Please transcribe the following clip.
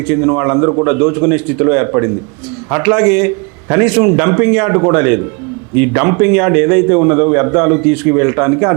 చెందిన వాళ్ళందరూ కూడా దోచుకునే స్థితిలో ఏర్పడింది. అట్లాగే కనీసం డంపింగ్ యార్డ్ కూడా లేదు. ఈ డంపింగ్ యార్డ్ ఏదైతే ఉన్నదో వ్యర్థాలు తీసుకువెళ్ళటానికి ఆ